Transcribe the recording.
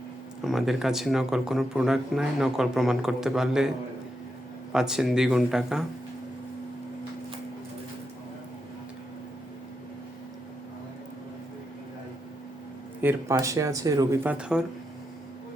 আমাদের কাছে নকল কোনো প্রোডাক্ট নাই, নকল প্রমাণ করতে পারলে পাচ্ছেন দ্বিগুণ টাকা। এর পাশে আছে রবি পাথর।